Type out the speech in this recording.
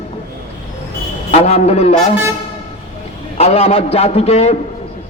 আলহামদুলিল্লাহ, আল্লাহ আমার জাতিকে।